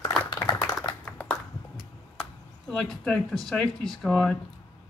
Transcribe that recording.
I'd like to thank the Safety Squad.